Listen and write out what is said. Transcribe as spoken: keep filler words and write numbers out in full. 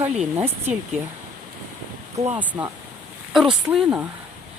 Взагалі настільки класна рослина.